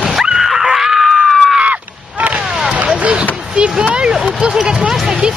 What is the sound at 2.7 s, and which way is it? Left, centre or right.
Vehicle, right.